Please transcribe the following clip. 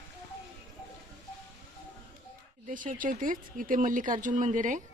सिद्धेश्वरच्या इथेच इथे मल्लिकार्जुन मंदिर आहे.